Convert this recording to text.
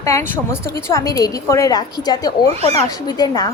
Pant সমস্ত কিছু আমি রেডি করে রাখি যাতে ওর কোনো অসুবিধে না।